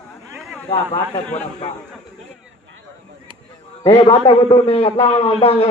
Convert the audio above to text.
பாட்டை போடப்பா. ஏய் பாட்டை போட்டு கட்டலாம் வந்தாங்க.